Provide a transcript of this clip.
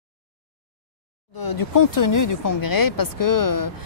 Du contenu du congrès parce que.